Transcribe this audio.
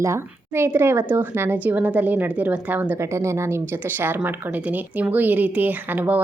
ಸ್ನೇಹಿತರೆ, ಇವತ್ತು ನನ್ನ ಜೀವನದಲ್ಲಿ ನಡೆದಿರುವಂಥ ಒಂದು ಘಟನೆನ ನಿಮ್ಮ ಜೊತೆ ಶೇರ್ ಮಾಡ್ಕೊಂಡಿದ್ದೀನಿ. ನಿಮಗೂ ಈ ರೀತಿ ಅನುಭವ.